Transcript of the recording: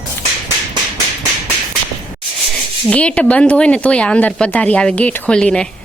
Gate બંધ હોય ને તોય આ અંદર પધારી આવે ગેટ ખોલીને.